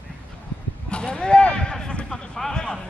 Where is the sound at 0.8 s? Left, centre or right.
Centre.